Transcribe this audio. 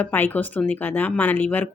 పైకి వస్తుంది కదా. మన లివర్.